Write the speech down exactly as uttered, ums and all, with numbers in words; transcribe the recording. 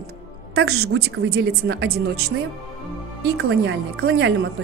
Также жгутиковые делятся на одиночные и колониальные. К колониальным относятся